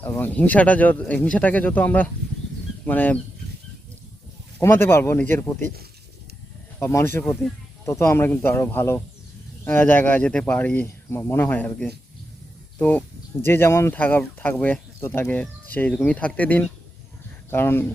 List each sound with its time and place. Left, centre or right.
0.0 s speech: left
4.6 s speech: left
5.1 s speech: left
6.7 s speech: left
7.4 s speech: centre
7.9 s speech: left
12.8 s speech: left
13.5 s speech: left
13.9 s speech: left
15.3 s speech: left